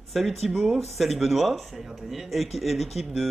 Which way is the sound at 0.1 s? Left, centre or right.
Centre.